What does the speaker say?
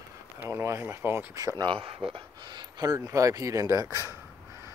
I don't know why my phone keeps shutting off, but 105 heat index.